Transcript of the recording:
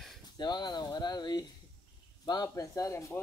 Se van a enamorar y van a pensar en vos.